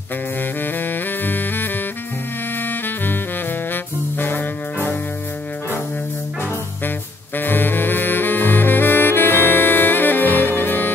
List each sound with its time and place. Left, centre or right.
0.6 s saxophone: left
2.6 s music: left
7.3 s saxophone: left